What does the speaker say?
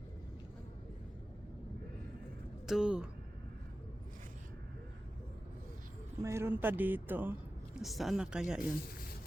Two. Mayroon pa dito. Saan na kaya yun?